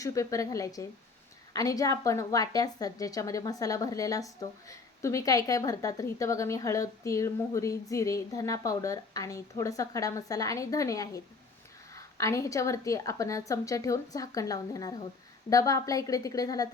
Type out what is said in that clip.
Tissue paper घालायचे. आणि ज्या आपण वाट्या असतात ज्याच्यामध्ये मसाला भरलेला असतो, तुम्ही काय काय भरता, तर इथं बघा मी हळद, तीळ, मोहरी, जिरे, धना पावडर आणि थोडासा खडा मसाला आणि धने आहेत. आणि ह्याच्यावरती आपण चमचा ठेवून झाकण लावून देणार आहोत. डबा आपला इकडे तिकडे झाला.